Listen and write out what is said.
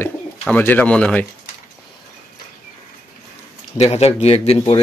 আমার যেটা মনে হয়। দেখা যাক দুই একদিন পরে।